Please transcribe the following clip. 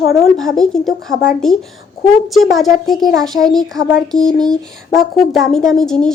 সরলভাবেই কিন্তু খাবার দিই। খুব যে বাজার থেকে রাসায়নিক খাবার কিনি বা খুব দামি দামি জিনিস।